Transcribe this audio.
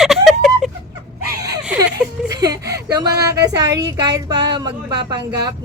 So mga kasari, kahit pa magpapanggap.